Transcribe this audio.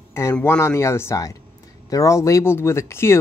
and one on the other side. They're all labeled with a Q.